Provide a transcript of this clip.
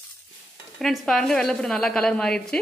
Friends பாருங்கள், வெள்ளைப்பூண்டு நல்லா colour மாறிடுச்சு.